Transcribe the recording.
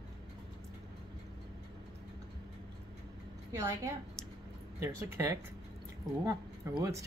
You like it? There's a kick. Ooh, ooh, it's